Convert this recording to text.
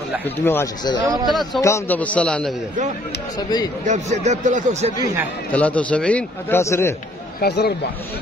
310 سلام. كم ده بالصلاة على النبي ده؟ 70. ده ب 73. 73. كاسر إيه؟ كاسر 4.